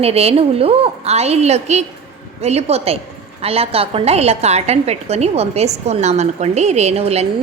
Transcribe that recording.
రేణువులు ఆయిల్లోకి వెళ్ళిపోతాయి. అలా కాకుండా ఇలా కాటన్ పెట్టుకొని వంపేసుకున్నాం అనుకోండి, రేణువులన్నీ.